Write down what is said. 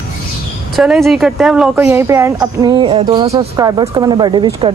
चलें जी, करते हैं व्लॉग को यहीं पे एंड। अपनी दोनों सब्सक्राइबर्स को मैंने बर्थडे विश कर।